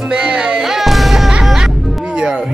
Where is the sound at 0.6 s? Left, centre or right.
Centre.